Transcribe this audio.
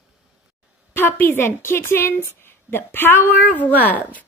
Puppies and Kittens, The Power of Love.